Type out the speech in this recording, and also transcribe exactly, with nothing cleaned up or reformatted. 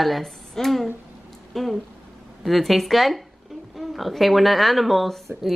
Mm. Mm. Does it taste good? Mm-mm. Okay, we're not animals.